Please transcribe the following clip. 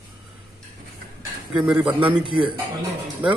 कि मेरी बदनामी की है। मैं।